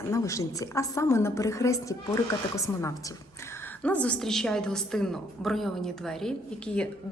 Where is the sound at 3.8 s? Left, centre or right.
Centre.